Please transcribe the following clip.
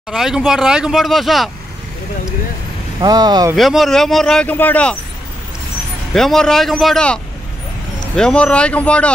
Rayakampadu, Rayakampadu bus. Vemuru, Vemuru Rayakampadu, Vemuru Rayakampadu, Vemuru Rayakampadu.